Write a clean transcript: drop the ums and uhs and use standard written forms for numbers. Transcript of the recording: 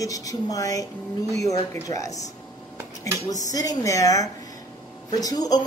To my New York address. And it was sitting there for